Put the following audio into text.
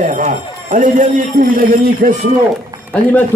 Allez, dernier tour, il a gagné le classement. Animateur.